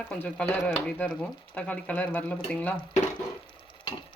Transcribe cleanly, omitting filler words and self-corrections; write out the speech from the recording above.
கொஞ்சம் கலர் அப்படி தான் இருக்கும். தக்காளி கலர் வரல பார்த்தீங்களா?